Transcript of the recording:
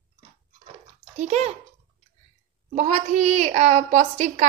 ठीक है, बहुत ही पॉजिटिव।